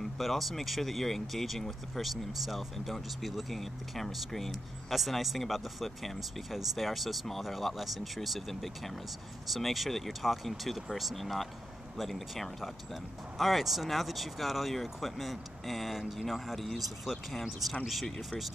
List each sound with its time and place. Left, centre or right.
0.0 s speech: centre
18.0 s speech: centre